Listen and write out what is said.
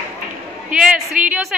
Yes, read your.